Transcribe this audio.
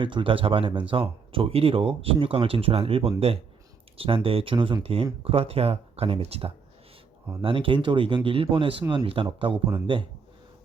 둘 다 잡아내면서 조 1위로 16강을 진출한 일본 대 지난대회 준우승팀 크로아티아 간의 매치다. 나는 개인적으로 이 경기 일본의 승은 일단 없다고 보는데,